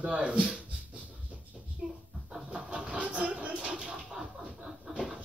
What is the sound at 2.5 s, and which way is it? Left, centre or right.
Vehicle, right.